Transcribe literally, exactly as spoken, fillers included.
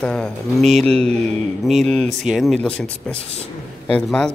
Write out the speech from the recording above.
Mil, mil cien, mil doscientos pesos. Es más.